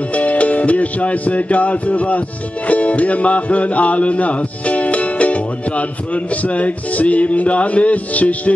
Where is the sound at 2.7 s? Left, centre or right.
Left.